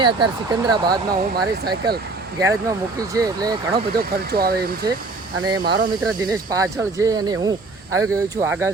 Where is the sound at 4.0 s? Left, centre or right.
Right.